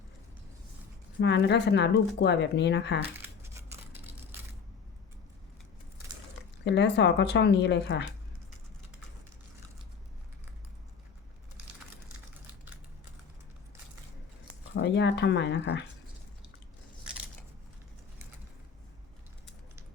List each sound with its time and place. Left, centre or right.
1.2 s speech: left
3.2 s crushing: centre
6.7 s speech: left
14.8 s speech: left